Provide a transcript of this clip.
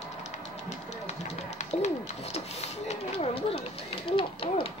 Oh, what a forearm! What a forearm!